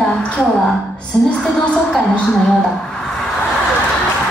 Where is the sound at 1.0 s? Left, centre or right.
Centre.